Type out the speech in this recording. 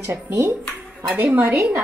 சட்னி. அதே மாதிரி.